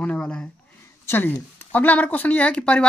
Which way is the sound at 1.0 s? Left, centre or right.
Left.